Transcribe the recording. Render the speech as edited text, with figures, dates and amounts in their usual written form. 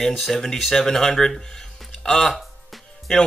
N7700. You know,